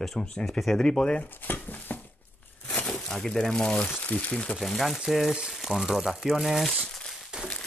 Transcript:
Es una especie de trípode. Aquí tenemos distintos enganches con rotaciones.